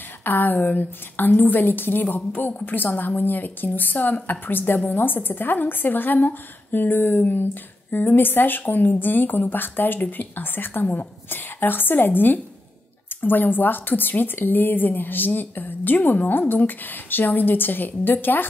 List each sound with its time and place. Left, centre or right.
0.2 s a woman's voice: left